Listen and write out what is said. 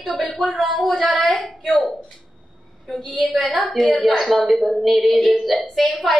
तो बिल्कुल रॉन्ग हो जा रहा है, क्यों? क्योंकि ये तो है ना clear cut. Yes, ma'am, because Nereis is same.